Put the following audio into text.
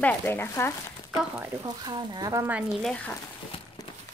แบบเลยนะคะ ก็ขอให้ดูคร่าวๆนะ ประมาณนี้เลยค่ะ